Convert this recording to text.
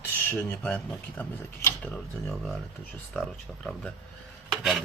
3, nie pamiętam, jaki tam jest jakiś czterordzeniowy, ale to już jest starość naprawdę. Bardzo.